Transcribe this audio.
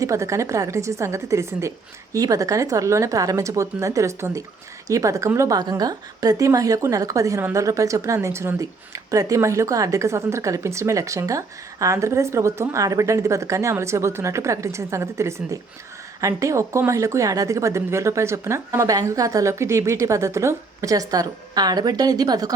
పథకాన్ని ప్రకటించిన సంగతి తెలిసిందే. ఈ పథకాన్ని త్వరలోనే ప్రారంభించబోతుందని తెలుస్తుంది. ఈ పథకంలో భాగంగా ప్రతి మహిళకు నెలకు 1500 రూపాయల చొప్పున అందించనుంది. ప్రతి మహిళకు ఆర్థిక స్వాతంత్రం కల్పించడమే లక్ష్యంగా ఆంధ్రప్రదేశ్ ప్రభుత్వం ఆడబిడ్డ నిధి పథకాన్ని అమలు చేయబోతున్నట్లు ప్రకటించిన సంగతి తెలిసిందే. అంటే ఒక్కో మహిళకు ఏడాదికి 18,000 రూపాయల చొప్పున తమ బ్యాంకు ఖాతాలోకి డీబీటీ పద్ధతిలో చేస్తారు. ఆడబిడ్డ నిధి పథకం.